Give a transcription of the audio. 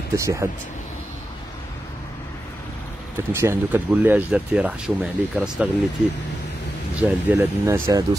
حتى شي حد. كتمشي عنده كتقول ليه اش درتي، راه حشومه عليك، راه استغليتي الجهل ديال هاد الناس هادو.